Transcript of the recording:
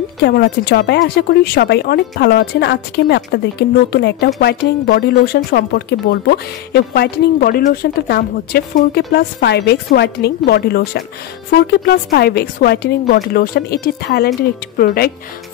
কেমন আছেন সবাই? আশা করি সবাই অনেক ভালো আছেন। আজকে আমি আপনাদেরকে নতুন একটা whitening body lotion সম্পর্কে বলবো। এই হোয়াইটেনিং বডি লোশনটার নাম হচ্ছে 4K+5X whitening body lotion. 4K+5X whitening body lotion এটি থাইল্যান্ডের একটি প্রোডাক্ট।